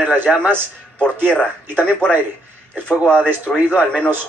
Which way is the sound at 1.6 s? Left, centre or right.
Right.